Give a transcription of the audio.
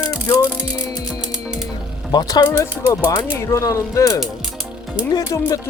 면이 마찰 횟수가 많이 일어나는데 공회전 매트.